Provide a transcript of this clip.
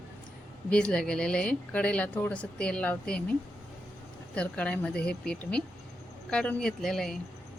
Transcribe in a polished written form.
भिजलं गेलेलं आहे. कढईला थोडंसं तेल लावते मी. तर कढाईमध्ये हे पीठ मी काढून घेतलेलं आहे.